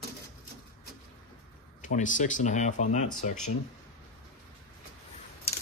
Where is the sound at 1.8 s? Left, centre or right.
Left.